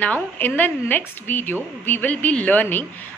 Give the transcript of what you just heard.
Now in the next video, we will be learning